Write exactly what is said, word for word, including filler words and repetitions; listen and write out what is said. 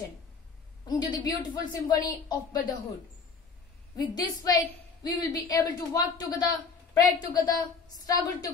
Into the beautiful symphony of brotherhood. With this faith, we will be able to work together, pray together, struggle together.